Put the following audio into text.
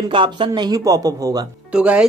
का ऑप्शन नहीं पॉपअप होगा। तो गाइस।